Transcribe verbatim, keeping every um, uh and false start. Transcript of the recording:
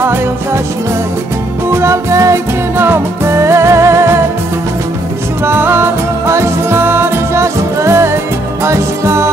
Eu já chorei por alguém que não me quer. Chorar, ai chorar, eu já chorei, ai chorar.